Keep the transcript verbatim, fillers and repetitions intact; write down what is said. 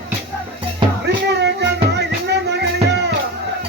ನಿಮ್ಮೂರ ಜನ ಇಲ್ಲ ಗೆಳೆಯ.